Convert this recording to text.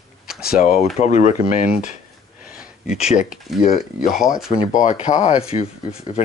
So I would probably recommend you check your heights when you buy a car. If